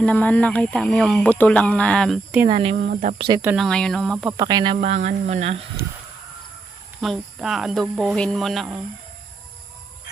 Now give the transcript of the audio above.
Naman nakita mo yung buto lang na tinanim mo, tapos ito na ngayon, oh, mapapakinabangan mo na. Mag-aadobohin mo na, oh.